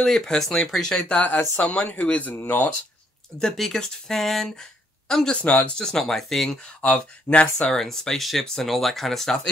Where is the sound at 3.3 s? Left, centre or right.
Centre.